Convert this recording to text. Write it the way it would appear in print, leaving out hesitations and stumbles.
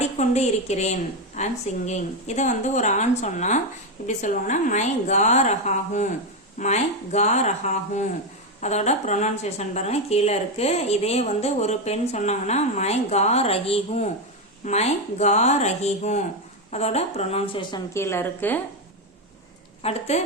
பாடிக்கொண்டு இருக்கிறேன், I am singing. இதை வந்து ஒரு ஆண் சொன்னால் இப்படி சொல்லுவாங்கன்னா மை கா ரஹா ஹூம், மை கா ரஹா ஹூம். அதோட ப்ரொனவுன்சியேஷன் பாருங்க, கீழே இருக்கு. இதே வந்து ஒரு பெண் சொன்னாங்கன்னா மை கா ரஹி ஹூம், மை கா ரஹி ஹூம். அதோட ப்ரொனவுன்சியேஷன் கீழே இருக்கு. அடுத்து.